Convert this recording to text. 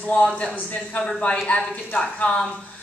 Blog that was then covered by Advocate.com.